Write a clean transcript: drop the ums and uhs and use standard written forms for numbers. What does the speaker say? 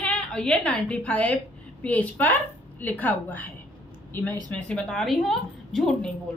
और ये 95 पेज पर लिखा हुआ है। ये मैं इसमें से बता रही हूँ, झूठ नहीं बोल।